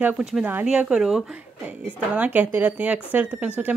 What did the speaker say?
कुछ बना लिया करो, इस तरह ना कहते रहते हैं अक्सर। तो मैंने सोचा।